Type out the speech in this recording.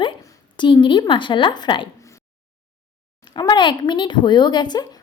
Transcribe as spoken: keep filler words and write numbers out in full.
চিংড়ি মশলা ফ্রাই। আমার এক মিনিট হয়েও গেছে।